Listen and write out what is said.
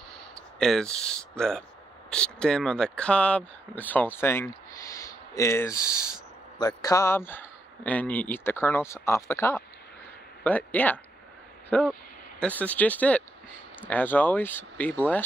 is the stem of the cob. This whole thing is the cob, and you eat the kernels off the cob. But yeah, so this is just it. As always, be blessed.